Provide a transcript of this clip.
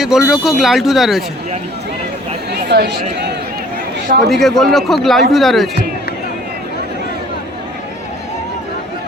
গোলরক্ষক লালটুদা রয়েছে, ওদিকে গোলরক্ষক লালটুদা রয়েছে।